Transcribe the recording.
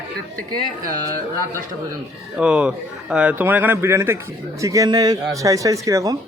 1টার থেকে রাত 10টা পর্যন্ত। ও, তোমার এখানে বিরিয়ানিতে চিকেনের সাইজ কীরকম?